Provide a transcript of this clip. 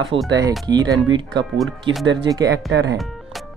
होता है कि रणबीर कपूर किस दर्जे के एक्टर हैं।